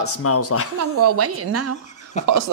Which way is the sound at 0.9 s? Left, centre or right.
Right.